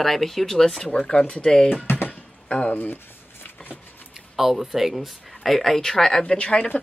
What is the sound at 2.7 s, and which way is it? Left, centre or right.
Speech, left.